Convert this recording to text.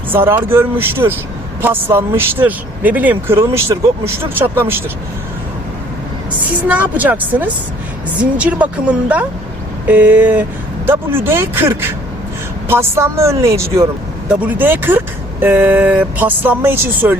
Zarar görmüştür, paslanmıştır, ne bileyim kırılmıştır, kopmuştur, çatlamıştır. Siz ne yapacaksınız? Zincir bakımında WD-40 paslanma önleyici diyorum. WD-40 paslanma için söylüyorum.